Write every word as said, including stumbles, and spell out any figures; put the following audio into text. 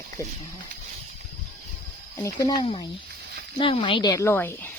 ขึ้นนะคะ อันนี้คือนางไหม นางไหมแดดลอย